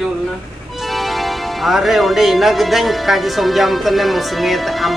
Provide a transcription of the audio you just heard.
Are onde ina gedañ kaji somjam tene musinge te am.